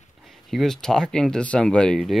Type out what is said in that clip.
He was talking to somebody, dude.